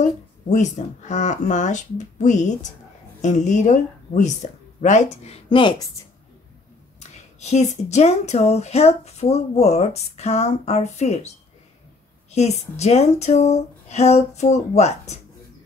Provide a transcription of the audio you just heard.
Wisdom. Much wit and little wisdom, right? Next. His gentle, helpful words calm our fears. His gentle, helpful what?